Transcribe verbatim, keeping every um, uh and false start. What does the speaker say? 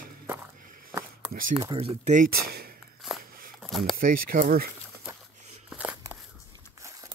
Let's see if there's a date on the face cover.